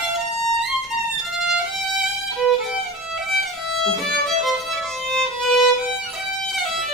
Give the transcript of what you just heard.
(no speech)